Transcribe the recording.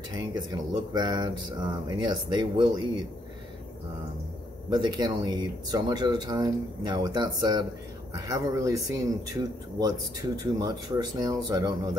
Tank. It's going to look bad. And yes, they will eat, but they can only eat so much at a time. Now, with that said, I haven't really seen what's too much for a snail, so I don't know.